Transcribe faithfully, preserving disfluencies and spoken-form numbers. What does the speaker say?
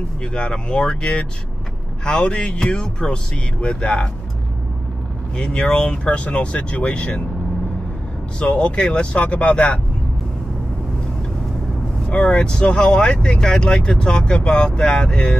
You got a mortgage. How do you proceed with that in your own personal situation? So, okay, let's talk about that. All right, so how I think I'd like to talk about that is